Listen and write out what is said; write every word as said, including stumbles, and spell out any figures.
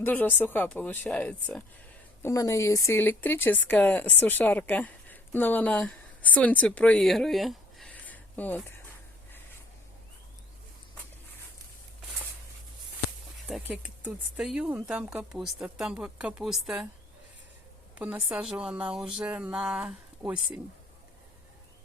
Дуже суха виходить. У мене є і електрична сушарка, але вона сонцю проігрує. От. Так як тут стою, вон там капуста. Там капуста понасаджувана вже на осінь.